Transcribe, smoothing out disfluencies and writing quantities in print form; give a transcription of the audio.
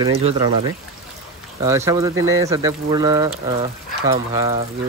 Drainage होत राहणार आहे. तर अशा पद्धतीने सध्या पूर्ण काम हा.